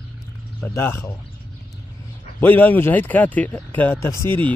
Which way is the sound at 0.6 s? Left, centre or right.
Centre.